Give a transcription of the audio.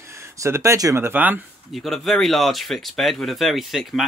So the bedroom of the van, you've got a very large fixed bed with a very thick